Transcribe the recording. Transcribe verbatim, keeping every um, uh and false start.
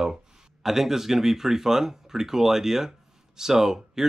I think this is gonna be pretty fun, pretty cool idea. So here's